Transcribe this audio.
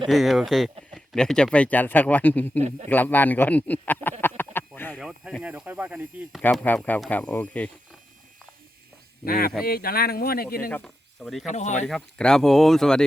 เคโอเค เดี๋ยวจะไปจัดสักวัน กลับบ้านก่อน พอได้เดี๋ยวถ้ายังไงเดี๋ยวค่อยว่ากันอีกที ครับครับครับครับโอเค นี่ครับ พระเอกดารานังม้วนเนี่ยกิน โอเคครับ สวัสดีครับ สวัสดีครับ ครับผมสวัสดี